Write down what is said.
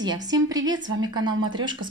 Друзья, всем привет! С вами канал Матрешка.